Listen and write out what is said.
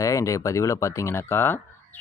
இன்றைய பதிவில் பார்த்தீங்கன்னாக்கா,